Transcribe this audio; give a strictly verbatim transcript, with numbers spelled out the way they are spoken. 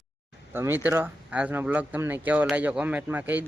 તો મિત્રો, આજનો બ્લોગ તમને કેવો લાગ્યો કોમેન્ટમાં કહી.